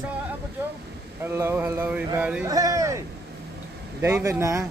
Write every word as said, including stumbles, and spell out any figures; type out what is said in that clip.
Uncle Joe. Hello, hello everybody. Hey. David nè.